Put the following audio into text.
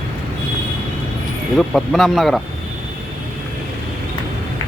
ಇದು ಪದ್ಮನಾಭ ನಗರ.